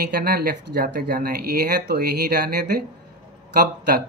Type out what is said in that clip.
करना है, लेफ्ट जाते जाना है। ए है तो ए ही रहने दे। कब तक?